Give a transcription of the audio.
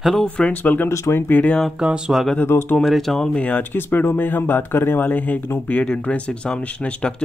Hello friends, welcome to Student PhD. आपका स्वागत है दोस्तों मेरे चैनल में। आज की इस वीडियो में हम बात करने वाले हैं IGNOU BEd entrance examination structure।